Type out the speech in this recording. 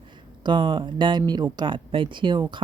ก็ได้มีโอกาสไปเที่ยว